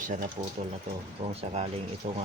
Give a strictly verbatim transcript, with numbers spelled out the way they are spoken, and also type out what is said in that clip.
Sa naputol na to kung sakaling ito nga.